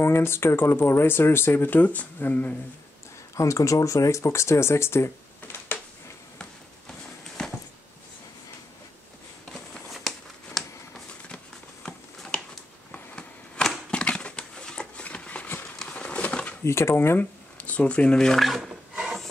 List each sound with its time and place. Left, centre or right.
0.0 s speech: left
3.3 s speech: left
6.9 s clip-clop: centre
9.8 s a sound: centre; by 16.5 s left
16.6 s speech: left
17.6 s a sound: left; by 19.2 s centre